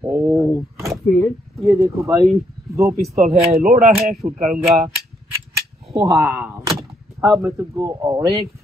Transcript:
ओ फिर ये देखो भाई, दो पिस्तौल है, लोडर है, शूट करूंगा। वाह, अब मैं तुमको और एक।